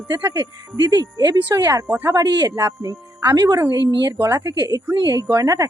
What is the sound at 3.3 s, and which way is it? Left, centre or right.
A woman's voice, right.